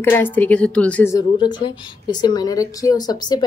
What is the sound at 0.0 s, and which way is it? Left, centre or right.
A woman's voice, centre.